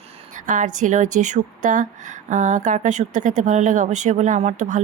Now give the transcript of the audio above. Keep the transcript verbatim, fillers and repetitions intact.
আর ছিল হচ্ছে শুক্তা। কার কার শুক্তা খেতে ভালো লাগে অবশ্যই বলে, আমার তো ভালো।